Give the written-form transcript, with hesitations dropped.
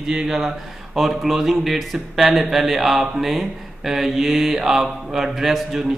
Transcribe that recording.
कीजिएगा और closing date से पहले पहले आपने ये आप एड्रेस जो।